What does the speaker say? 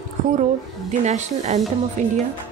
Who wrote the national anthem of India?